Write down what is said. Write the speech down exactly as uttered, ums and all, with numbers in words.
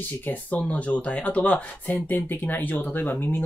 肢欠損の状態、あとは先天的な異常、例えば耳の